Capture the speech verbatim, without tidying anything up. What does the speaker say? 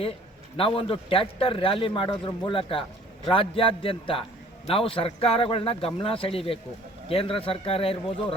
ನಾವೊಂದು tractor rally ಮಾಡೋದ್ರ ಮೂಲಕ ರಾಜ್ಯಾದ್ಯಂತ ನಾವು ಸರ್ಕಾರಗಳನ್ನ ಗಮನ ಸೆಳೀಬೇಕು. ಕೇಂದ್ರ ಸರ್ಕಾರ ಇರ್ಬೋದು.